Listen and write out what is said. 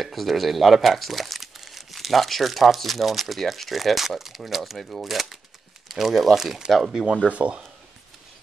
Because there's a lot of packs left. Not sure Topps is known for the extra hit, but who knows? Maybe we'll get lucky. That would be wonderful.